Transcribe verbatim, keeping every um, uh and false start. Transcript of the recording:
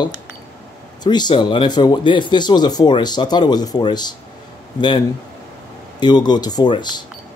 three cell. And if it, if this was a four S, I thought it was a four S, then it will go to four S.